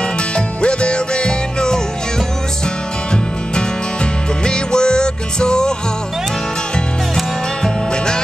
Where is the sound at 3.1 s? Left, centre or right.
Left.